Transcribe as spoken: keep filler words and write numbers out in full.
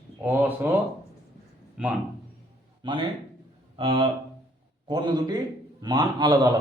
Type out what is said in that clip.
অসমান মানে আহ, কর্ণ দুটি মান আলাদা আলাদা।